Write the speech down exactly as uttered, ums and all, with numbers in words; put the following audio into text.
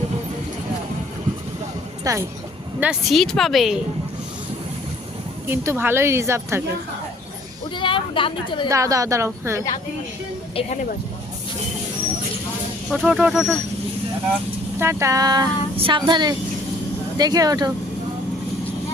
তাই না, সিট পাবে কিন্তু ভালোই রিজার্ভ থাকে। উঠে যায়, ডান দিকে চলে। দাঁড়াও দাঁড়াও দাঁড়াও, হ্যাঁ। এখানে বসে। ওঠো ওঠো ওঠো ওঠো, টাটা, সাবধানে দেখে ওঠো।